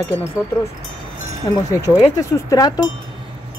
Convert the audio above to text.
Que nosotros hemos hecho. Este sustrato.